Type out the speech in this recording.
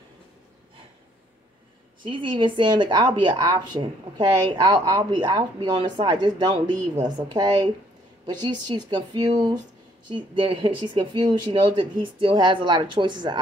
She's even saying, like, I'll be an option, okay? I'll be on the side. Just don't leave us, okay? But she's confused. She's confused. She knows that he still has a lot of choices and